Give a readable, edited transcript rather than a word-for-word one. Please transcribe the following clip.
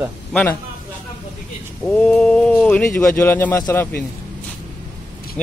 Mana? Oh, ini juga jualannya Mas Raffi nih. Ini.